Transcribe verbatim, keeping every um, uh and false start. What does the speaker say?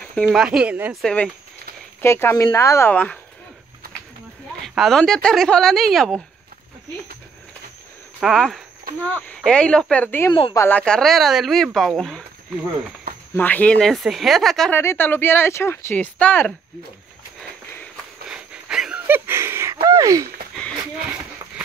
Imagínense, ve. Qué caminada va. ¿A dónde aterrizó la niña, vos? Aquí. Ah. No. Ey, los perdimos para la carrera de Luis, pavo. Imagínense, esa carrerita lo hubiera hecho chistar. Ay.